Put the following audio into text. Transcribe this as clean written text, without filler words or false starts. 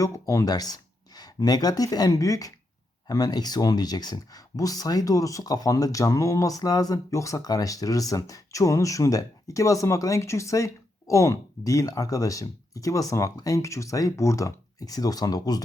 Yok 10 dersin. Negatif en büyük hemen eksi 10 diyeceksin. Bu sayı doğrusu kafanda canlı olması lazım. Yoksa karıştırırsın. Çoğunuz şunu der. İki basamaklı en küçük sayı 10 değil arkadaşım. İki basamaklı en küçük sayı burada. Eksi 99'dur.